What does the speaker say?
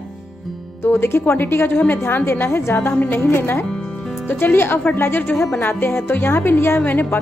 तो देखिए क्वांटिटी का जो है हमने ध्यान देना है, ज़्यादा हमने नहीं लेना है। तो चलिए अब फर्टिलाइजर जो है बनाते हैं। तो यहाँ पे लिया है मैंने।